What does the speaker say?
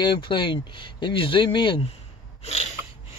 Airplane. If you zoom in.